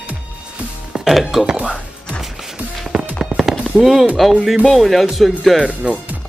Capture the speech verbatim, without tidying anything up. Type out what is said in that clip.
Ecco qua. Uh, ha un limone al suo interno.